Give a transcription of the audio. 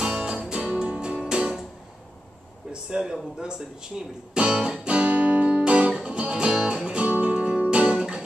Percebe a mudança de timbre?